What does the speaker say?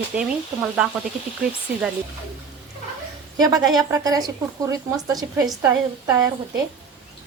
घेते मी, तुम्हाला दाखवते किती क्रिस्पी झाली. हे बघा, या प्रकारे अशी कुरकुरीत मस्त अशी फ्रेंच तयार होते.